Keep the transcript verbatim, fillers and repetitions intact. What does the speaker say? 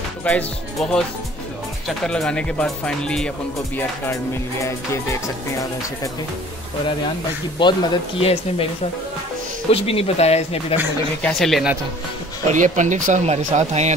तो गाइस बहुत चक्कर लगाने के बाद फाइनली अपन को B are card मिल गया है, ये देख सकते हैं आप ऐसे करके। और अरियान भाई की बहुत मदद की है इसने मेरे साथ, कुछ भी नहीं बताया इसने अभी तक मुझे कि कैसे लेना था। और ये पंडित साहब हमारे साथ आए हैं।